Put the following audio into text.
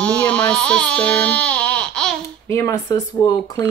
Me and my sis will clean.